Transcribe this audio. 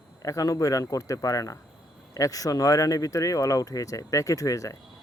91 run করতে পারে না, 109 রানের ভিতরেই অল আউট হয়ে যায়, প্যাকেট হয়ে যায়।